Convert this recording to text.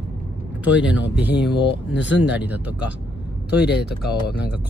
トイレの備品を盗んだりだとか、トイレとかをなんか